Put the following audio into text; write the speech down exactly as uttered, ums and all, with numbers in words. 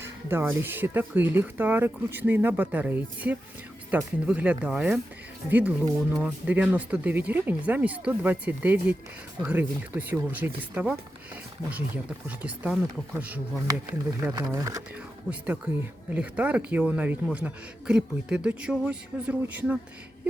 Далі ще такий ліхтарик ручний на батарейці. Ось так він виглядає від Луно. дев'яносто дев'ять гривень замість сто двадцять дев'ять гривень. Хтось його вже діставав. Може, я також дістану, покажу вам, як він виглядає. Ось такий ліхтарик, його навіть можна кріпити до чогось зручно. І